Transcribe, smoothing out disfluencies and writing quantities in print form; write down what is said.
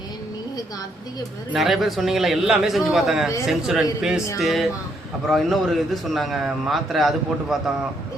நீங்க அதிக பேர் நிறைய பேர் சொன்னீங்களா, எல்லாமே செஞ்சு பார்த்தாங்க. சென்சூரன் பேஸ்ட்டு, அப்புறம் இன்னும் ஒரு இது சொன்னாங்க மாத்திரை, அது போட்டு பார்த்தோம்.